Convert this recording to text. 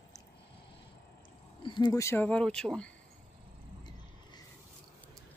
Гуся ворочала.